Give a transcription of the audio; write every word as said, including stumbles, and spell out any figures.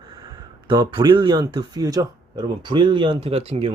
The brilliant few죠. 여러분, brilliant 같은 경우.